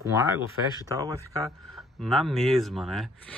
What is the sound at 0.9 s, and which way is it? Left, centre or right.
Speech, centre.